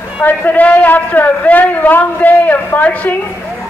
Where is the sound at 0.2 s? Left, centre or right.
Left.